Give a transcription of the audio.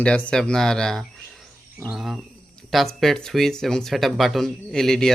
এটা হচ্ছে আপনার টাচপ্যাড, সুইচ এবং set up button, LED.